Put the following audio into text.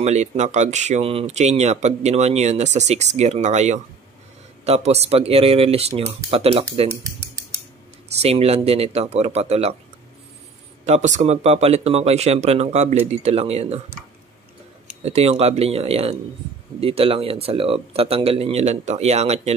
Maliit na cogs yung chain niya. Pag ginawa niyo yun, nasa 6 gear na kayo. Tapos pag i-release nyo, patulak din. Same lang din ito, puro patulak. Tapos kung magpapalit naman kayo syempre ng kable, dito lang yan. Oh. Ito yung kable niya, ayan. Dito lang yan sa loob. Tatanggalin niyo lang to. Iangat niyo.